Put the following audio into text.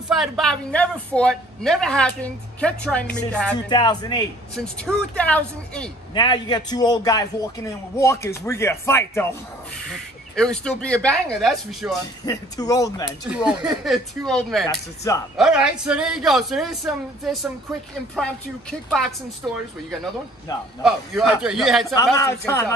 Fighter Bobby never fought, never happened, kept trying to make it happen. Since 2008. Since 2008. Now you got two old guys walking in with walkers. We get a fight, though. It would still be a banger, that's for sure. Two old men. Two old men. Two old men. That's what's up. All right, so there you go. So there's some quick impromptu kickboxing stories. Wait, you got another one? No, no. Oh, you had something else. I'm out of time.